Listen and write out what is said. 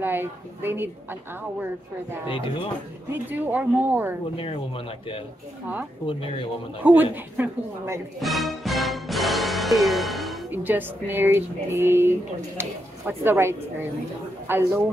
Like, they need an hour for that. They do? They do, or more. Who would marry a woman like that? Huh? Who would marry a woman like that? Who would marry a woman like that? You just married a, what's the right term? A low